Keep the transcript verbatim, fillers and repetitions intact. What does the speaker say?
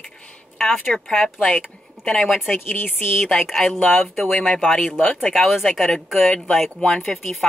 After prep, like, then I went to like E D C, like I loved the way my body looked. Like I was like at a good like one fifty-five.